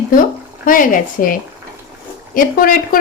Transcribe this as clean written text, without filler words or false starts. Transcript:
হয়ে গেছে। এরপর এড করে।